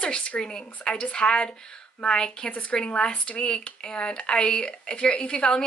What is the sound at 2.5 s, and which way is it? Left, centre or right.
Speech, left.